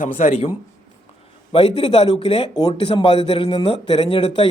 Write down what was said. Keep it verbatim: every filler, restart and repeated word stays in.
സംസാരിക്കും. വൈത്തിരി താലൂക്കിലെ ഓട്ടിസം ബാധിതരിൽ നിന്ന് തിരഞ്ഞെടുത്ത.